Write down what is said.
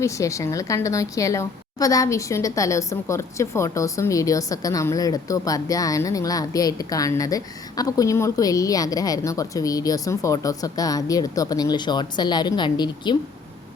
വിശേഷങ്ങൾ കണ്ടു നോക്കിയാലോ. അപ്പോൾ അതാ വിഷുവിന്റെ തലേദിവസം കുറച്ച് ഫോട്ടോസും വീഡിയോസൊക്കെ നമ്മൾ എടുത്തു. അപ്പോൾ അതാണ് നിങ്ങൾ ആദ്യമായിട്ട് കാണുന്നത്. അപ്പോൾ കുഞ്ഞുമോൾക്ക് വലിയ ആഗ്രഹമായിരുന്നു, കുറച്ച് വീഡിയോസും ഫോട്ടോസൊക്കെ ആദ്യം എടുത്തു. അപ്പോൾ നിങ്ങൾ ഷോർട്സ് എല്ലാവരും കണ്ടിരിക്കും.